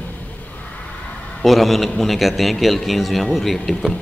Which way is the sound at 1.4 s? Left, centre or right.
Centre.